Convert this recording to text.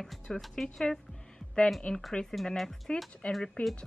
Next 2 stitches, then increase in the next stitch and repeat